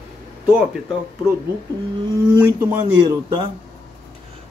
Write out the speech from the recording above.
Top, tá? Produto muito maneiro, tá?